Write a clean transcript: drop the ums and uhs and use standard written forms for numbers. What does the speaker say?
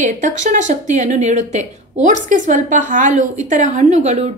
ತಕ್ಷಣ ಶಕ್ತಿಯನ್ನು ನೀಡುತ್ತೆ. ಓಟ್ಸ್ಗೆ ಸ್ವಲ್ಪ ಹಾಲು, ಇತರ ಹಣ್ಣುಗಳು,